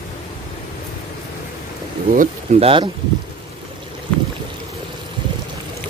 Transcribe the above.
Good, bentar.